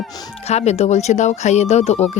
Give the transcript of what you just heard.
খাবে তো বলছে দাও খাইয়ে দাও, তো ওকে।